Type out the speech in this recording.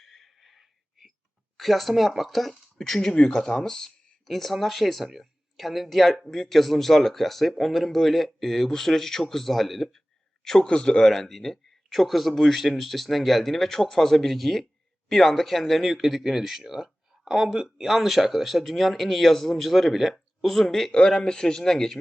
Kıyaslama yapmakta üçüncü büyük hatamız. İnsanlar şey sanıyor. Kendini diğer büyük yazılımcılarla kıyaslayıp onların böyle bu süreci çok hızlı halledip, çok hızlı öğrendiğini, çok hızlı bu işlerin üstesinden geldiğini ve çok fazla bilgiyi bir anda kendilerine yüklediklerini düşünüyorlar. Ama bu yanlış arkadaşlar. Dünyanın en iyi yazılımcıları bile uzun bir öğrenme sürecinden geçmiş.